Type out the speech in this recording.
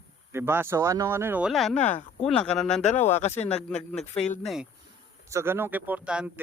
'Di ba? So anong ano, wala na. Kulang ka na ng dalawa kasi nag-failed na eh. So ganun kaimportante.